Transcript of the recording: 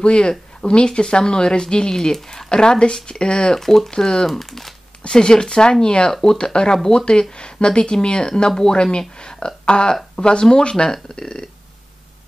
Вы вместе со мной разделили радость от созерцания, от работы над этими наборами. А возможно,